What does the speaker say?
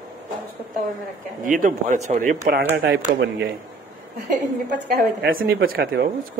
और उसको तवे में रख के। ये तो बहुत अच्छा हो रहा है, ये पराठा टाइप का बन गया है। ये पचका हुए थे। ऐसे नहीं पचकाते बाबू इसको।